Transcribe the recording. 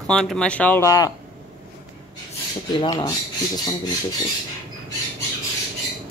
Climbed on my shoulder. Sexy Lala, you just want to give me kisses?